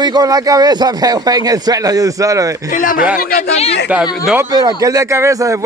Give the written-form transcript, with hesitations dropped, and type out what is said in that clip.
Y con la cabeza pegó en el suelo de un solo. Y la maruja también. No, pero aquel de cabeza se fue.